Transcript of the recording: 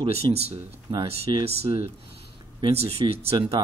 的性质，哪些是原子序增大？